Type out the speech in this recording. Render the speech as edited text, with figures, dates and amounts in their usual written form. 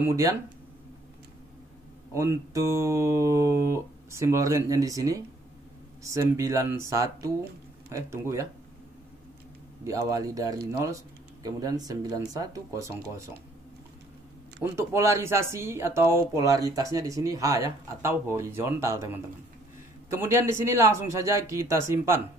Kemudian untuk simbol rate-nya di sini 91, tunggu ya. Diawali dari 0 kemudian 9100. Untuk polarisasi atau polaritasnya di sini H ya, atau horizontal teman-teman. Kemudian di sini langsung saja kita simpan.